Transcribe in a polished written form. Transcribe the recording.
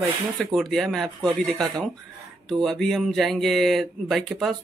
Bike में उसे code दिया है, मैं आपको अभी दिखाता हूँ। तो अभी हम जाएंगे बाइक के पास।